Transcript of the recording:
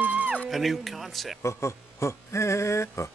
A new concept.